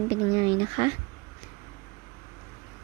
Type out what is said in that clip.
เป็นยังไงนะคะ